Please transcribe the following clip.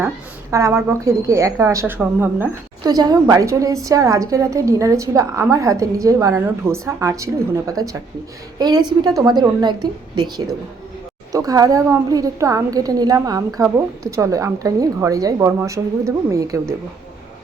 আর আমার পক্ষে এদিকে একা আসা সম্ভব না। তো যাই হোক, বাড়ি চলে এসেছি। আর আজকে রাতে ডিনারে ছিল আমার হাতে নিজের বানানো ধোসা, আর ছিল ধনেপাতার চাটনি। এই রেসিপিটা তোমাদের অন্য একদিন দেখিয়ে দেবো। তো খাওয়া দাওয়া কমপ্লিট, একটু আম কেটে নিলাম, আম খাবো। তো চলো আমটা নিয়ে ঘরে যাই, বড়মশাইকেও দেবো, মেয়েকেও দেবো।